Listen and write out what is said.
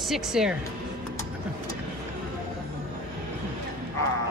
6 there.